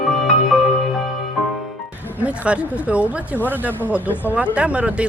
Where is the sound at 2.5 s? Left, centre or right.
Centre.